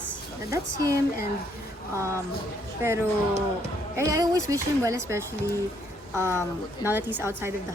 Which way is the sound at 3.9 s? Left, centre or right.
Centre.